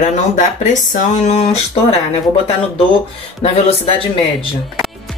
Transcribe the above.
Pra não dar pressão e não estourar, né? Vou botar na velocidade média.